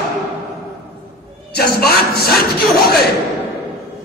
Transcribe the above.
जज्बात सर्द क्यों हो गए?